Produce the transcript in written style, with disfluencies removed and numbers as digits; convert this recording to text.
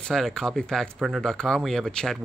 Website at copyfaxprinter.com. We have a chat